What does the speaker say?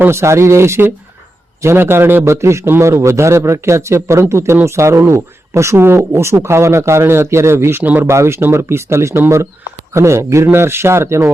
પણ સારી રહે છે, જેના કારણે 32 નંબર વધારે પ્રખ્યાત છે. પરંતુ તેનું સારોલું પશુઓ ઓછું ખાવાના કારણે અત્યારે 20 number, 22 number, 45 number અને ગિરનાર 4 તેનો.